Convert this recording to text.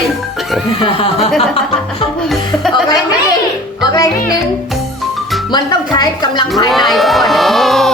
ออกแรงนิดนึงออกแรงนิดนึง มันต้องใช้กำลังภายในทุกคน